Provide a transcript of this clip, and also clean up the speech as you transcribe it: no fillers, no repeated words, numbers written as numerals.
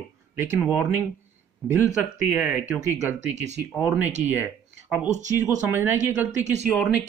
लेकिन वार्निंग मिल सकती है क्योंकि गलती किसी और ने की है। अब उस चीज़ को समझना है कि ये गलती किसी और ने।